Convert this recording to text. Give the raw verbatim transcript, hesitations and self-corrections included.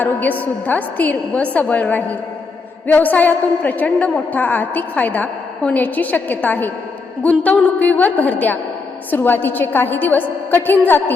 आरोग्य सुद्धा स्थिर व सबळ राहील. व्यवसायातून प्रचंड मोठा आर्थिक फायदा होण्याची शक्यता आहे. गुंतवणुकीवर भर द्या. सुरुवातीचे काही दिवस कठीण जातील.